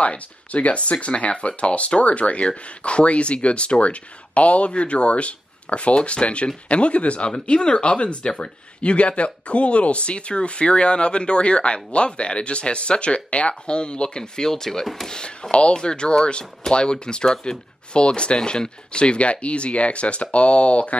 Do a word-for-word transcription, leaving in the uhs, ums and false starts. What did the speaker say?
So you got six and a half foot tall storage right here. Crazy good storage. All of your drawers are full extension. And look at this oven. Even their oven's different. You got that cool little see-through Furrion oven door here. I love that. It just has such an at-home look and feel to it. All of their drawers, plywood constructed, full extension. So you've got easy access to all kinds.